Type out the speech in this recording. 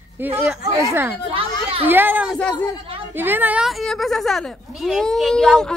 Y ella me empezó a decir, y vine yo y empecé a hacerle. Mire, es que yo